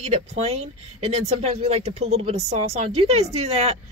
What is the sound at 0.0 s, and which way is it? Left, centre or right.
Speech, right.